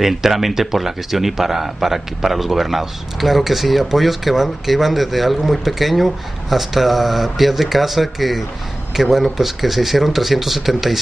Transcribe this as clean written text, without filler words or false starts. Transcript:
Enteramente por la gestión y para los gobernados. Claro que sí, apoyos que iban desde algo muy pequeño hasta pies de casa que bueno, pues que se hicieron 375.